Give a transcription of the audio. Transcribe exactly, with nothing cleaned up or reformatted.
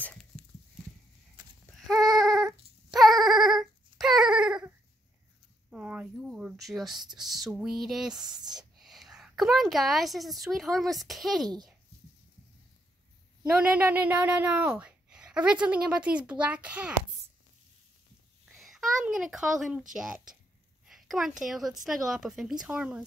Purr, purr, purr. Aw, you are just the sweetest. Come on, guys, this is a sweet, harmless kitty. No, no, no, no, no, no, no. I read something about these black cats. I'm gonna call him Jet. Come on, Tails, let's snuggle up with him. He's harmless.